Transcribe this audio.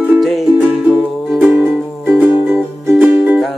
Take me home.